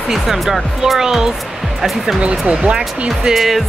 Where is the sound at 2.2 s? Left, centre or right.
Right.